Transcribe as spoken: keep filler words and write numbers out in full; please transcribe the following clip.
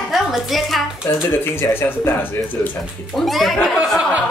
来，我们直接开。但是这个听起来像是大雅实验室的产品。我们直接来感受。